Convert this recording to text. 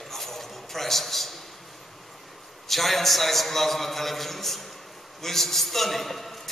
Affordable prices. Giant-size plasma televisions with stunning.